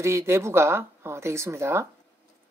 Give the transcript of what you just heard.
내부가 되겠습니다.